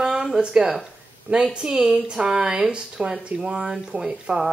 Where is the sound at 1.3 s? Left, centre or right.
Right.